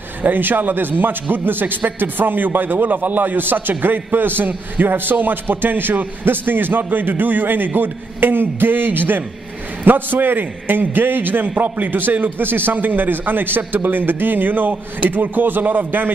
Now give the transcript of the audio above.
Inshallah, there's much goodness expected from you by the will of Allah. You're such a great person. You have so much potential. This thing is not going to do you any good. Engage them. Not swearing. Engage them properly to say, look, this is something that is unacceptable in the deen. You know, it will cause a lot of damage.